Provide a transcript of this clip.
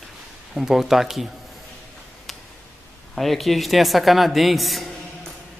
Vamos voltar aqui. Aí aqui a gente tem essa canadense.